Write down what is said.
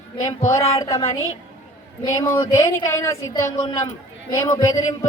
మేము పోరాడతామని, మేము దేనికైనా సిద్ధంగా ఉన్నాం. మేము బెదిరింపు.